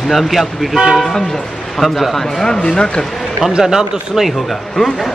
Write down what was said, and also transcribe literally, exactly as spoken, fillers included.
नाम क्या आपके यूट्यूब चैनल का? हमजा। हमजा। हमजा नाम तो सुना ही होगा। हुँ?